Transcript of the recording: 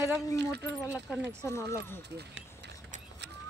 मेरा भी मोटर वाला कनेक्शन अलग हो गया।